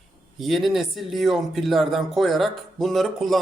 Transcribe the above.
Yeni nesil Li-ion pillerden koyarak bunları kullan.